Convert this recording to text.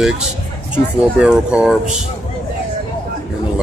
6, 2 4-barrel carbs in the